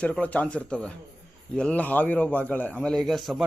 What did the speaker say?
ಸೇರ್ಕೊಳ್ಳೋ chance ಇರ್ತವೆ. ಎಲ್ಲ ಹಾವಿರೋ ಭಾಗಗಳೇ. ಆಮೇಲೆ ಈಗ ಸಮ್ಮರ್.